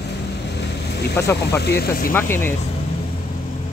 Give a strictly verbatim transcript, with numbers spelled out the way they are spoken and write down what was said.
Y paso a compartir estas imágenes.